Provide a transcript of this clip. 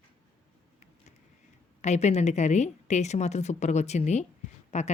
అయిపోయిందండి curry. Taste మాత్రం సూపర్గా వచ్చింది. పక్కన.